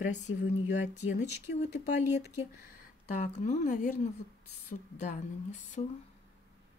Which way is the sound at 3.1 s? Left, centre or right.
Left.